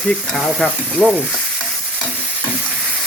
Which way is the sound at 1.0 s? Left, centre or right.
Centre.